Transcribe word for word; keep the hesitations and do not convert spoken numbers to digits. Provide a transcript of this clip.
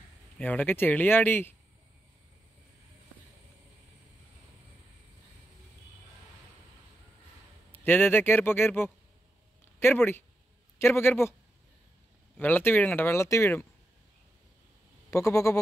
എവിടൊക്കെ ചെളിയാടി. ദേ ദേ ദേ കേറിപ്പോ കേറിപ്പോ കേറിപ്പോടി കേറിപ്പോ കേറിപ്പോ. വെള്ളത്തിൽ വീഴും കേട്ടോ, വെള്ളത്തിൽ വീഴും. പൊക്കോ പൊക്കോ.